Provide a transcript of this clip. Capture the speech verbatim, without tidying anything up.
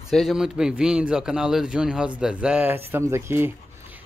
Sejam muito bem-vindos ao canal Leudo Júnior Rosa do Deserto. Estamos aqui.